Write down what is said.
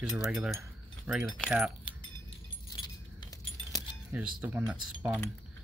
Here's a regular cap. Here's the one that spun.